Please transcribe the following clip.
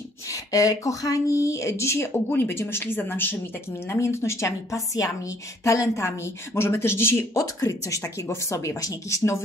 Kochani, dzisiaj ogólnie będziemy szli za naszymi takimi namiętnościami, pasjami, talentami. Możemy też dzisiaj odkryć coś takiego w sobie, właśnie jakiś nowy